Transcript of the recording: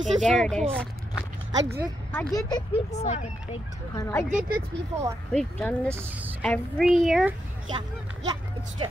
Okay, there it is. I did this before. It's like a big tunnel. I did this before. We've done this every year. Yeah, it's true.